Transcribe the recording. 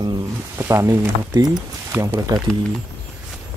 Petani Mukti yang berada di